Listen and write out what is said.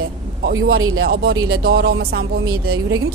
Yuboringlar, olib boringlar, dori olmasam bo'lmaydi, yuragim.